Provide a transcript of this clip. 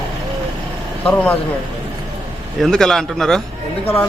సర్వనాశనం అయిపోయింది. ఎందుకు అలా అంటున్నారు? ఎందుకలా?